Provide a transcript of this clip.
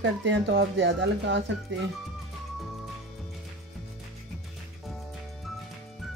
करते हैं तो आप ज़्यादा लगा सकते हैं।